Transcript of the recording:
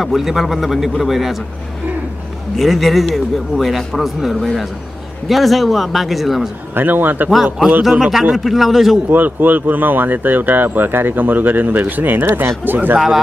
भोलि नेपाल बन्द भन्ने कुरो भइरहेछ, धेरै धेरै ऊ भइरहेछ, प्रदर्शनहरू भइरहेछ। ज्ञान साहेब उहाँ बाँके जिल्लामा छ। होइन, उहाँ त हस्पिटलमा डाक्टर पिट्न लाउँदैछ। कोहलपुरमा उहाँले त एउटा कार्यक्रमहरू गरिरहनु भएको छ नि होइन र? त्यहाँ।